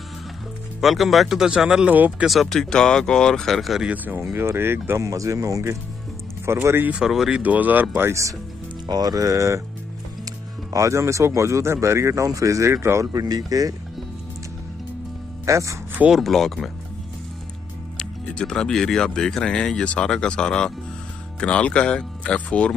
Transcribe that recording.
Welcome back to the channel. Hope के सब ठीक ठाक और खैर खैरियत से होंगे और एकदम मज़े में होंगे। फरवरी 2022 और आज हम इस वक्त मौजूद हैं बहरिया टाउन फेज़ 8 रावलपिंडी के F4 block में। ये जितना भी एरिया आप देख रहे हैं ये सारा का सारा कनाल का है। F4।